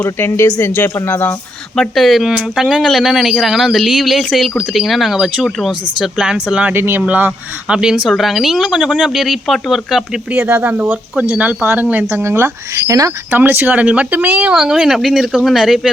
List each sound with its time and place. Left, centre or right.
0.2 s speech: left
1.0 s speech: left
1.7 s speech: centre
2.0 s speech: centre
5.6 s speech: centre
6.7 s speech: right
7.1 s speech: right
7.7 s speech: centre
8.1 s speech: centre
10.6 s speech: right
12.7 s speech: right
13.3 s speech: right
13.8 s speech: right
14.5 s speech: centre